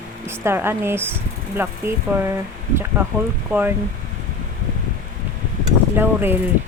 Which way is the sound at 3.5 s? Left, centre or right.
Centre.